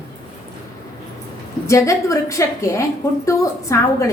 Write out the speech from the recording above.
ಜಗದ್ವೃಕ್ಷಕ್ಕೆ ಹುಟ್ಟು ಸಾವುಗಳು.